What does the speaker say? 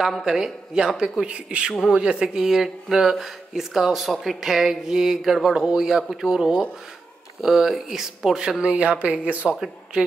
काम करें। यहाँ पे कुछ इशू हो, जैसे कि ये इसका सॉकेट है, ये गड़बड़ हो या कुछ और हो, इस पोर्शन में यहाँ पे ये सॉकेट।